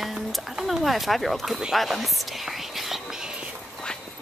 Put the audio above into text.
And I don't know why a 5-year-old kid would buy them. Staring at me. What?